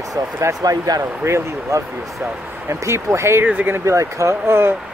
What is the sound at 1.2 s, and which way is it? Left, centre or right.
Speech, right.